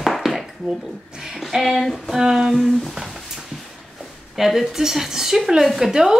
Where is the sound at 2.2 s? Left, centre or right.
Centre.